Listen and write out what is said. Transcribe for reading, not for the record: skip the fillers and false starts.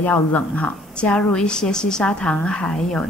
要冷哈，加入一些细砂糖，还有。